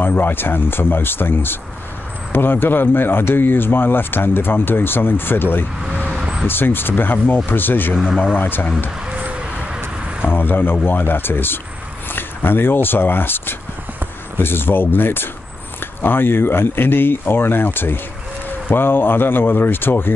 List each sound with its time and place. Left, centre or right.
0.1 s speech: left
6.1 s vehicle: centre
6.4 s speech: left
7.9 s speech: centre
8.4 s speech: left
10.3 s speech: left